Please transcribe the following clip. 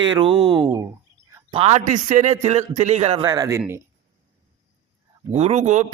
పాటిస్తేనే తెలియగలరు ఆయన దీన్ని. గురు.